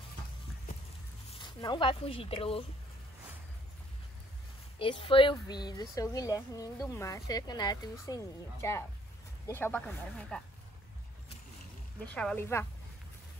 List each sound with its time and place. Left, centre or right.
1.3 s speech: centre
4.7 s speech: centre
12.0 s speech: centre